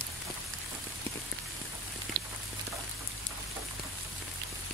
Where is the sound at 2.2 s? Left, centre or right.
Right.